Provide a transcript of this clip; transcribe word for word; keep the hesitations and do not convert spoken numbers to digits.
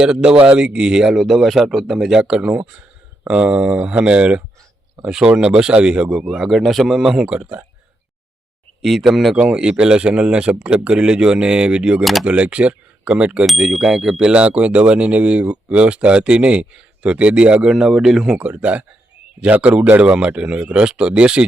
અત્યારે દવા આવી ગઈ છે, હાલો દવા છાંટો, તમે ઝાકરનું અમે છોડને બસાવી શકો. આગળના સમયમાં શું કરતા એ તમને કહું. એ પહેલાં ચેનલને સબસ્ક્રાઈબ કરી લેજો અને વિડીયો ગમે તો like, share, comment કરી દેજો. કારણ કે પહેલાં કોઈ દવાની એવી વ્યવસ્થા હતી નહીં, તો તે દી આગળના વડીલ શું કરતા? ઝાકર ઉડાડવા માટેનો એક રસ્તો દેશી.